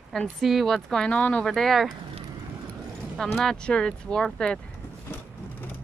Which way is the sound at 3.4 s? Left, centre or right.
Centre.